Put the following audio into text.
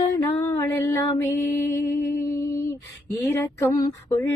நாளெல்லாமே இரக்கம்.